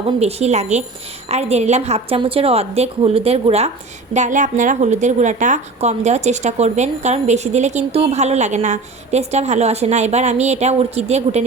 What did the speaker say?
লবণ বেশি লাগে। আর দিয়ে নিলাম হাফ চামচের অর্ধেক হলুদের গুঁড়া। ডালে আপনারা হলুদের গুঁড়াটা কম দেওয়ার চেষ্টা করবেন, কারণ বেশি দিলে কিন্তু ভালো লাগে না, টেস্টটা ভালো আসে না। এবার আমি এটা উড়কি দিয়ে ঘুটে।